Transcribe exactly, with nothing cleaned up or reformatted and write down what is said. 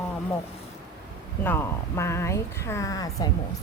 หมก หน่อไม้ค่ะ ใส่หมู